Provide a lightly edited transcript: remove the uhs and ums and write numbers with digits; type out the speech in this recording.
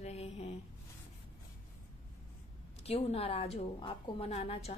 रहे हैं, क्यों नाराज हो, आपको मनाना चाह।